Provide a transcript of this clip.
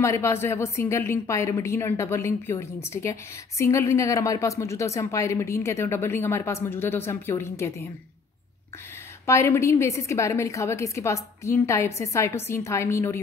हमारे पास जो है वो single ring pyrimidine और double ring purines, ठीक है। सिंगल रिंग अगर हमारे पास मौजूद है उसे हम पायरिमिडीन कहते हैं, और डबल रिंग हमारे पास मौजूद है तो उसे हम प्योरीन कहते हैं। पायरिमिडीन बेसिस के बारे में लिखा हुआ है कि इसके पास तीन टाइप्स हैं, साइटोसिन, थायमीन और।